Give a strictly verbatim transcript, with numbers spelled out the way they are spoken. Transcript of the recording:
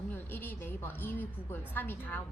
일 위 네이버, 이 위 구글, 삼 위 다음.